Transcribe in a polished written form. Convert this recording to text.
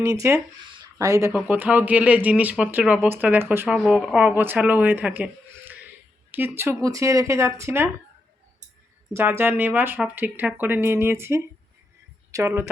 নিচে। আর এই দেখো, কোথাও গেলে জিনিসপত্রের অবস্থা দেখো, সব অগোছালো হয়ে থাকে। কিচ্ছু গুছিয়ে রেখে যাচ্ছি না, যা যা নেবার সব ঠিকঠাক করে নিয়ে নিয়েছি। চলো।